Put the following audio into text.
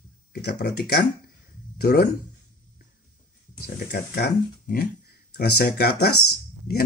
Kita perhatikan, turun. Saya dekatkan ya. Kalau saya ke atas, dia